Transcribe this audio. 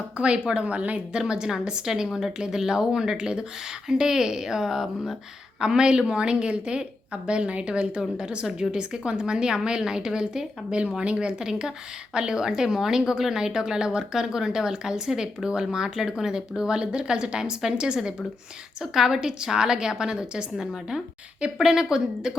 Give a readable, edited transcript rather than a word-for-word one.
తక్కువ అయిపోవడం వలన ఇద్దరి మధ్యన అండర్స్టాండింగ్ ఉండట్లేదు, లవ్ ఉండట్లేదు. అంటే అమ్మాయిలు మార్నింగ్ వెళ్తే అబ్బాయిలు నైట్ వెళ్తూ ఉంటారు. సో డ్యూటీస్కి కొంతమంది అమ్మాయిలు నైట్ వెళ్తే అబ్బాయిలు మార్నింగ్ వెళ్తారు. ఇంకా వాళ్ళు అంటే మార్నింగ్ ఒకరు నైట్ ఒకరు అలా వర్క్ అనుకుని ఉంటే వాళ్ళు కలిసేది ఎప్పుడు, వాళ్ళు మాట్లాడుకునేది ఎప్పుడు, వాళ్ళిద్దరు కలిసి టైం స్పెండ్ చేసేది ఎప్పుడు? సో కాబట్టి చాలా గ్యాప్ అనేది వచ్చేస్తుంది అనమాట. ఎప్పుడైనా.